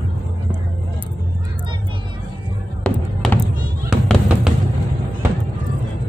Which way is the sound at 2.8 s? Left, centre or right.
Centre.